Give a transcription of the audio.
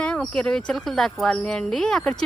ఒక 20 చిలకలు దాకా వాలినాయండి. అక్కడ.